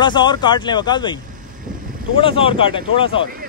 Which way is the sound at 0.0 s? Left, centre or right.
Centre.